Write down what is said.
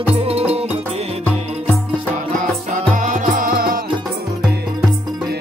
ঘুম কেড়ে সারা সারা রাত ধরে।